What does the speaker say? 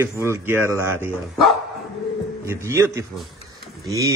Beautiful girl, Ariel. You're beautiful.